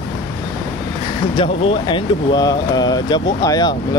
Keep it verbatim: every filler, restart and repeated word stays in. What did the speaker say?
जब वो एंड हुआ, जब वो आया, मतलब।